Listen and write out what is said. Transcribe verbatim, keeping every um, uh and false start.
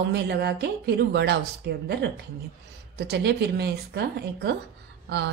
में लगा के फिर वड़ा उसके अंदर रखेंगे। तो चलिए फिर मैं इसका एक।